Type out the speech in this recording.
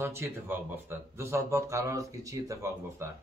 چی اتفاق بیفتد، 2 ساعت بعد قرار است که چی اتفاق بیفتد.